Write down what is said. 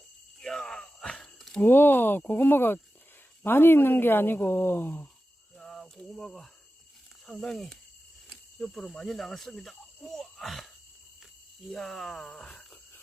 이야. 우와, 고구마가 많이 있는 게 아니고. 야, 고구마가 상당히 옆으로 많이 나갔습니다. 우와. 이야.